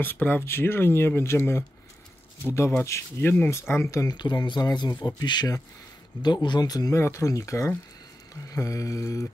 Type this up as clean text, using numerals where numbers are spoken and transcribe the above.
Sprawdzi. Jeżeli nie, będziemy budować jedną z anten, którą znalazłem w opisie do urządzeń Meratronika.